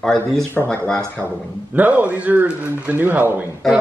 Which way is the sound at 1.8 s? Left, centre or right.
Centre.